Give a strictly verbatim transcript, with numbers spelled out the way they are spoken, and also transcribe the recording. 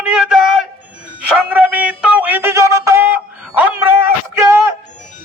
নিয়ে যায়। সংগ্রামী তৌহিদি জনতা, আমরা আজকে।